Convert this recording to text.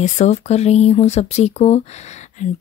सर्व कर रही हूँ सब्ज़ी को। एंड।